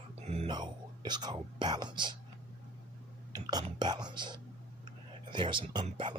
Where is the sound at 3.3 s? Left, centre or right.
Centre.